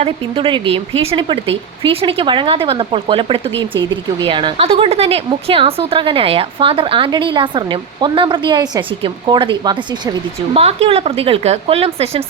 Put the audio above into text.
പിന്തുടരുകയും ഭീഷണിപ്പെടുത്തി ഭീഷണിക്ക് വഴങ്ങാതെ വന്നപ്പോൾ കൊലപ്പെടുത്തുകയും ചെയ്തിരിക്കുകയാണ്. അതുകൊണ്ട് തന്നെ മുഖ്യ ആസൂത്രകനായ ഫാദർ ആന്റണി ലാസറിനും ഒന്നാം പ്രതിയായ ശശിക്കും കോടതി വധശിക്ഷ വിധിച്ചു. ബാക്കിയുള്ള പ്രതികൾക്ക് കൊല്ലം സെഷൻസ്